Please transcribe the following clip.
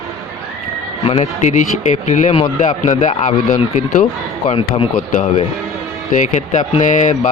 মানে 30 এপ্রিলের মধ্যে আপনাদের আবেদন কিন্তু কনফার্ম করতে হবে। তো এক্ষেত্রে আপনি।